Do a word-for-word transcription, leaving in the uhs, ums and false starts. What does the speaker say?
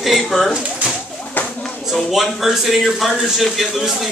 Paper. So one person in your partnership get loose leaf.